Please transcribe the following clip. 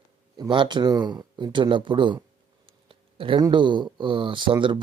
ఈ మాటను వింటున్నప్పుడు రెండు సందర్భాలు.